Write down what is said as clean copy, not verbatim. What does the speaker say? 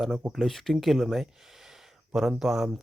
कुठलंही शूटिंग केलं नाही, परंतु.